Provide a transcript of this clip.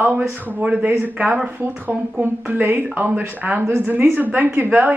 Is geworden. Deze kamer voelt gewoon compleet anders aan. Dus Denise, dankjewel.